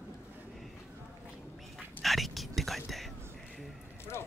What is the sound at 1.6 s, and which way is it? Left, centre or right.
Whispering, centre.